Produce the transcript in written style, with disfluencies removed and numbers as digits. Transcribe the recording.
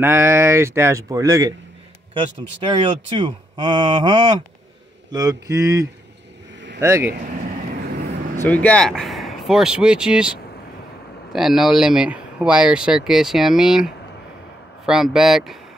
Nice dashboard. Look at custom stereo too. Uh-huh. Low key. Look it. So we got 4 switches. That no limit wire circus, you know what I mean? Front, back.